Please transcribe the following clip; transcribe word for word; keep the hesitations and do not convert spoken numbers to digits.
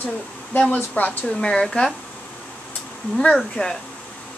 To, then was brought to America. America.